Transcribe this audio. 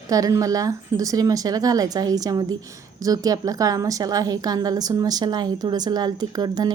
कारण मला दुसरे मसाला घालायचा आहे याच्यामध्ये, जो की आपला काळा मसाला आहे, कांदा लसूण मसाला आहे, थोडंसं लाल तिखट, धने.